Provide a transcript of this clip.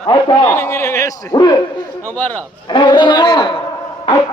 ஆச்சா. வேஸ்ட். விடு. அவன் பாருடா. அண்ணா, விடுண்ணா.